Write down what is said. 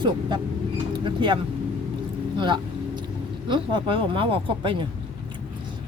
สุกกับ กระเทียม นั่นละ เว้าไปเว้ามาเว้าครบไปเนี่ย